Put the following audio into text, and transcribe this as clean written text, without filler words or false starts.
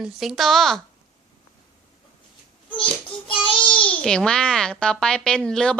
สิงโต เก่งมาก ต่อไปเป็นเรือ